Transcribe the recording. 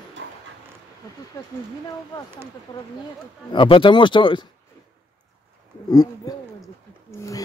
А тут как низина у вас, там-то поровнее. А потому что...